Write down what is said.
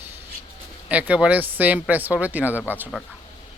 একেবারে same price পড়বে 3500 টাকা।